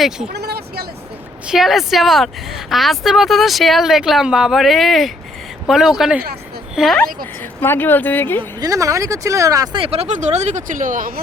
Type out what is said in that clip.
দেখি শিয়াল এসছে আবার। আসতে পারতো তো শিয়াল দেখলাম, বাবারে। বলো ওখানে। হ্যাঁ, মা কি বলছে দেখি? দুজনে মারামারি করছিল রাস্তায়, এপার ওপর দৌড়াদৌড়ি করছিল। আমার।